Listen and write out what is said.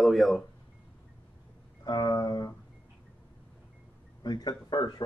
Yellow, yellow. You cut the first,